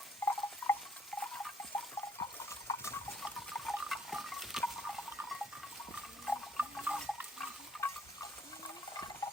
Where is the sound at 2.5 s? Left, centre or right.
Centre.